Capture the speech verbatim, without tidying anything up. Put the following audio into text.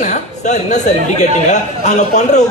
Sir என்ன sir இப்படி கேட்டீங்க? அங்க பண்ற.